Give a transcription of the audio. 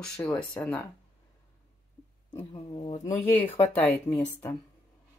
Ушилась она. Вот. Но ей хватает места.